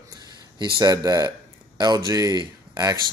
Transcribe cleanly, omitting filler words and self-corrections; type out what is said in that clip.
He said that LG actually